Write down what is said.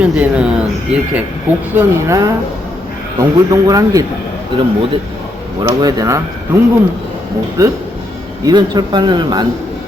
년대는 이렇게 곡선이나 동글동글한 게 이런 모델, 뭐라고 해야 되나, 둥근 모습, 이런 철판을.